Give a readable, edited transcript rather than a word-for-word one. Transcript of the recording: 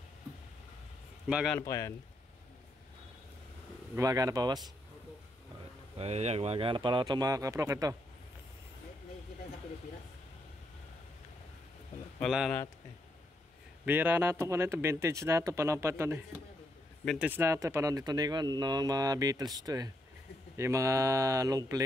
Gumagana pa yan? Gumagana pa, boss? Ayan, gumagana pa raw ito mga kaprok ito. Nakikita sa Pilipinas? Wala na ito eh. Bira na ito ko na ito, vintage na ito, panahon pa ito ni. Vintage na ito, panahon nito ni ng mga Beatles to eh. Yung mga long play.